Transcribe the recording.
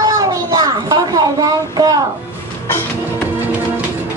Following us. Okay, let's go.